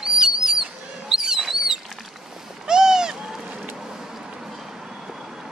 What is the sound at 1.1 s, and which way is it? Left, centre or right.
Bird, centre.